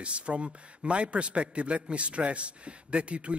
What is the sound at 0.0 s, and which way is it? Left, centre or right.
A man's voice, right.